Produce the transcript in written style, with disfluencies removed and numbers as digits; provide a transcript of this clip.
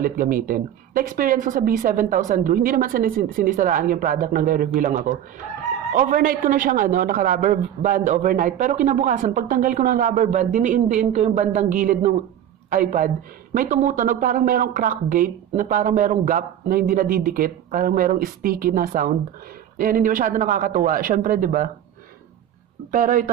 Ulit gamitin. The experience ko sa B7000 Blue, hindi naman sinisiraan yung product, nagre-review lang ako. Overnight ko na siyang naka-rubber band overnight, pero kinabukasan, pagtanggal ko ng rubber band, diniin-diin ko yung bandang gilid ng iPad, may tumutunog, parang merong crack gate, na parang merong gap na hindi nadidikit, parang merong sticky na sound. Ayan, hindi masyado nakakatuwa. Syempre, di ba? Pero ito,